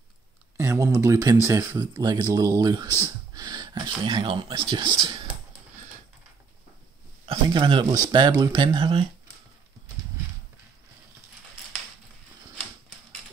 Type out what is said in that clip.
Yeah, one of the blue pins here for the leg is a little loose. Actually, hang on, let's just... I think I've ended up with a spare blue pin, have I?